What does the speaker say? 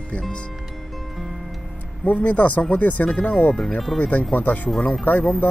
Apenas. Movimentação acontecendo aqui na obra, né? Aproveitar enquanto a chuva não cai, vamos dar